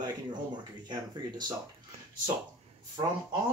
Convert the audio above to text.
Back in your homework if you haven't figured this out. So, from all